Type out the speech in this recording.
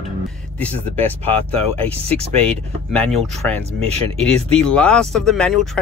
This is the best part though, a 6-speed manual transmission. It is the last of the manual